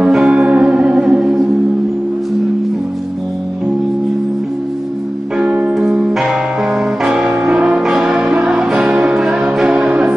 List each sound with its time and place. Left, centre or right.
0.0 s music: centre
5.4 s music: right
5.8 s music: centre